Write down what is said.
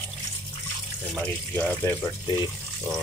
May makigabi birthday. So,